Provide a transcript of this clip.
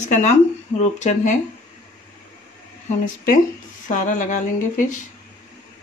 इसका नाम रूपचंद है। हम इस पे सारा लगा लेंगे फिश।